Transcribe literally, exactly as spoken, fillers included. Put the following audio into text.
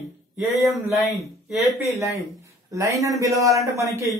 A M line, A P line. Line అని పిలవాలంటే మనకి.